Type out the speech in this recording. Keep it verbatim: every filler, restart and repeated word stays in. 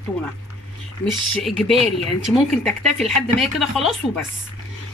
تونه، مش إجباري، يعني انت ممكن تكتفي لحد ما هي كده خلاص وبس.